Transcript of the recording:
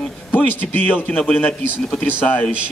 Повести Белкина были написаны потрясающие.